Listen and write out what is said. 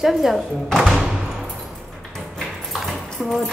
Все взял? Все. Вот.